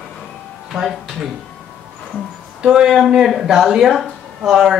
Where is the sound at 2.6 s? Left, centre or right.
Centre.